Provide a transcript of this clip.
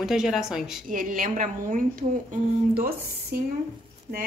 Muitas gerações. E ele lembra muito um docinho, né?